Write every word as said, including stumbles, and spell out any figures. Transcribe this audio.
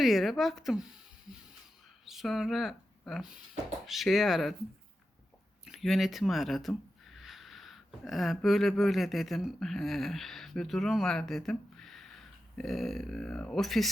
Yere baktım. Sonra e, şeyi aradım. Yönetimi aradım. E, Böyle böyle dedim. E, Bir durum var dedim. E, Ofis.